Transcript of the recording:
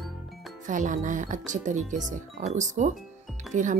फैलाना है अच्छे तरीके से। और उसको फिर हम।